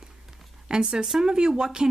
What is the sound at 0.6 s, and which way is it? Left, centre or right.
Speech, centre.